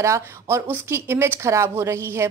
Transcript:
और उसकी इमेज खराब हो रही है।